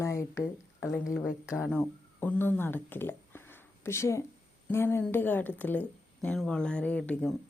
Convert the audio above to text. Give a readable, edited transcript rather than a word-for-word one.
ആയിട്ട് അല്ലെങ്കിൽ വെക്കാനോ ഒന്നും നടക്കില്ല. പക്ഷേ ഞാൻ എന്റെ കാര്യത്തിൽ ഞാൻ വളരെയധികം.